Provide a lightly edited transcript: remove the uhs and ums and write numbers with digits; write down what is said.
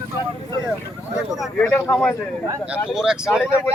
এত বড় অ্যাক্সিডেন্ট।